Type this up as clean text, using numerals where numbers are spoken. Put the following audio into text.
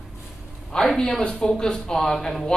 IBM is focused on and